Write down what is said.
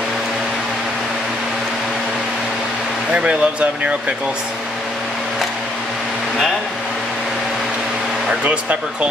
Everybody loves habanero pickles. And then our ghost pepper.